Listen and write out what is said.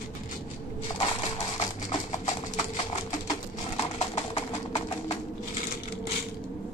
(no speech)